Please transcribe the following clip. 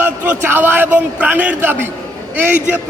মাত্র চাওয়া এবং প্রাণের দাবি, এই যে।